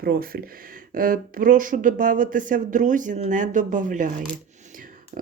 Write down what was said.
профіль. Прошу додатися в друзі, не додає.